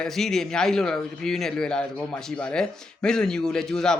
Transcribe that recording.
အစီးတွေအများကြီးလောက်လာလို့တဖြည်းဖြည်းနဲ့လွယ်လာတဲ့သဘောမှာရှိပါတယ်မိတ်ဆွေညီကိုလည်းကြိုးစား။